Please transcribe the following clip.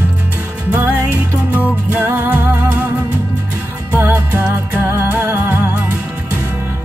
May tunog ng pakaka.